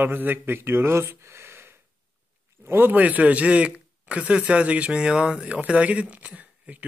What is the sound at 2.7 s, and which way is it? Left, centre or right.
Speech, right.